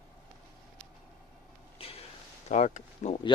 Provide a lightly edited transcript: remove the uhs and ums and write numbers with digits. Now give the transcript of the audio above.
Так, ну, я.